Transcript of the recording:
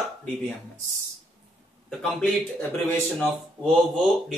DBMS. The complete abbreviation of OODBMS.